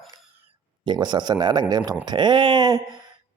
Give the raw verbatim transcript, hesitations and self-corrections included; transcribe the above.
เรียกว่าศาสนาดั้งเดิมของแท้